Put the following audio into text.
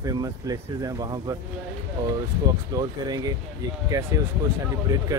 Famous places हैं वहाँ पर और उसको एक्सप्लोर करेंगे, ये कैसे उसको सेलिब्रेट।